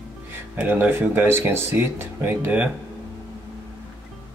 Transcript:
I don't know if you guys can see it right there.